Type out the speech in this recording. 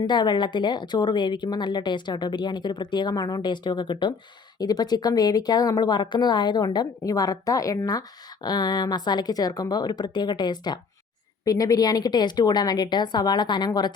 വെള്ളത്തിൽ ചോറ് വേവിക്കുമ്പോൾ നല്ല ടേസ്റ്റാണ് കേട്ടോ. ബിരിയാണിക്ക് ഒരു പ്രത്യേക മണവും ടേസ്റ്റും ഒക്കെ കിട്ടും. ഇതിപ്പോൾ ചിക്കൻ വേവിക്കാതെ നമ്മൾ വറക്കുന്നതായതുകൊണ്ട് ഈ വറുത്ത എണ്ണ മസാലയ്ക്ക് ചേർക്കുമ്പോൾ ഒരു പ്രത്യേക ടേസ്റ്റാണ്. പിന്നെ ബിരിയാണിക്ക് ടേസ്റ്റ് കൂടാൻ വേണ്ടിയിട്ട് സവാള കനം കുറച്ച്.